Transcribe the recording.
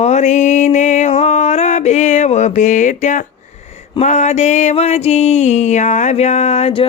હરીને હર બેવ ભેટ્યા, મહાદેવજી આવ્યા.